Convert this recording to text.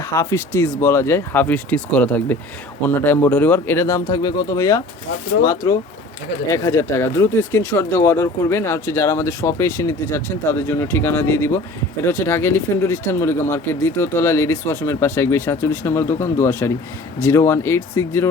Half stitch বলা যায়, half stitch করা থাকবে। অন্যটা এমব্রয়ডারি ওয়ার্ক। এটার দাম থাকবে কত ভাইয়া? মাত্র 1000 টাকা। দ্রুত স্ক্রিনশট দিয়ে অর্ডার করবেন। আর হচ্ছে যারা আমাদের শপে এসে নিতে চাচ্ছেন তাদের জন্য ঠিকানা দিয়ে দিব। এটা হচ্ছে Dhaka elephant road, eastern Mallika market, দ্বিতীয় তলা, লেডিস ওয়াশরুমের পাশে 1/47 নম্বর দোকান, দোয়াশাড়ি, 01860।